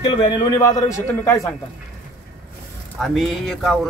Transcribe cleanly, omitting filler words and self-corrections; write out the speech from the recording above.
आणि लोणी बाजाराविषयी तुम्ही काय सांगता? आम्ही एक.